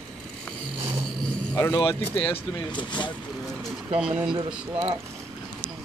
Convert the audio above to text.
I don't know. I think they estimated the 5 foot around. It's coming into the slot.